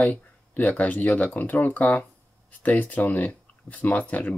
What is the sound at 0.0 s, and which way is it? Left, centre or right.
Speech, left.